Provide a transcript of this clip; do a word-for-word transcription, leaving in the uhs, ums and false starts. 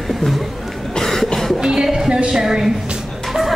Eat it, no sharing.